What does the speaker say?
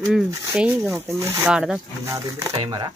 చెయ్యి, ఓపెన్ చేసి వాడదాం. టైమరా?